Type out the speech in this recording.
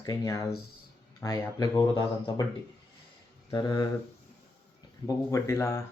काही नाही, आज आहे आपल्या गौरवदादांचा बड्डे. तर बघू बड्डेला.